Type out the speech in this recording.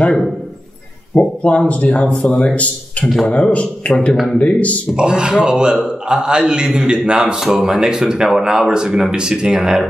Now, what plans do you have for the next 21 hours, 21 days? Oh, well, I live in Vietnam, so my next 21 hours are going to be sitting in an